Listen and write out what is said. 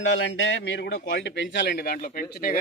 ఉండాలంటే మీరు కూడా క్వాలిటీ పెంచాలండి. దాంట్లో పెంచితే.